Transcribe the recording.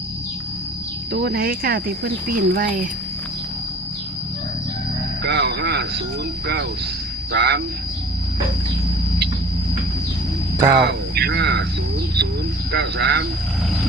ตัวไหนค่ะที่เพิ่นปีนไว้ 95 093 เก้า 950093